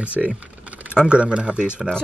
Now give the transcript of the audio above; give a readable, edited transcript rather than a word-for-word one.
See. I'm good, I'm going to have these for now.